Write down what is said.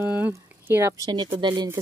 Hirap siya nito dalhin.